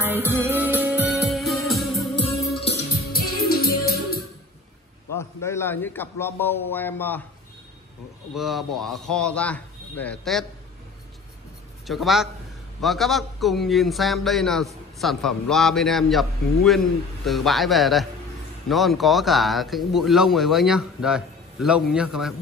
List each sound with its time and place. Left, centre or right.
0.0 s music: centre
2.1 s music: centre
5.1 s a man's voice: centre
8.4 s a man's voice: centre
11.9 s a man's voice: centre